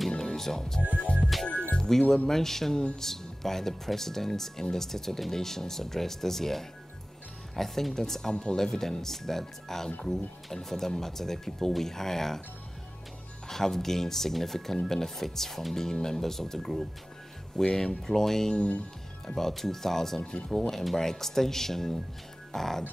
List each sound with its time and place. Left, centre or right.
0.2 s music: centre
1.8 s speech: centre
13.5 s speech: centre
18.5 s speech: left
19.2 s speech: centre